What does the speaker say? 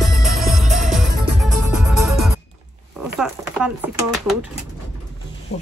What's that fancy bar called?